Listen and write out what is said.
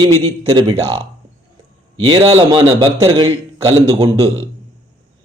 தீமிதி திருவிழா ஏராளமான பக்தர்கள் கலந்து கொண்டு.